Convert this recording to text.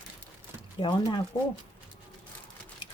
연하고.